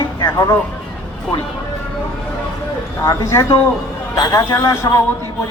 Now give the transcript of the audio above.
এখনও করি। আমি যেহেতু ঢাকা জেলার সভাপতি।